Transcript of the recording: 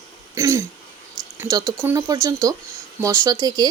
যতক্ষণ না পর্যন্ত মশলা থেকে।